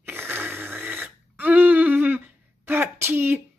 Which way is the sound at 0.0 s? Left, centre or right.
Right.